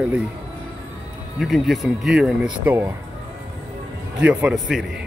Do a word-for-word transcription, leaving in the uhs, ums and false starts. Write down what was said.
You can get some gear in this store. Gear for the city.